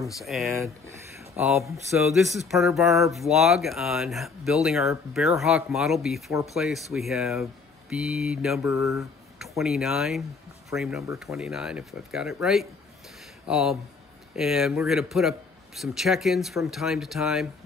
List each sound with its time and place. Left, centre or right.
0.2 s speech: centre